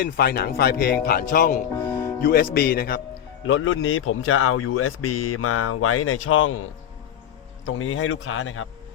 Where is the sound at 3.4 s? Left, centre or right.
Left.